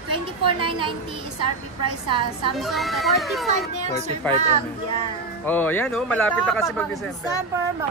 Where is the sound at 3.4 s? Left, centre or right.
Right.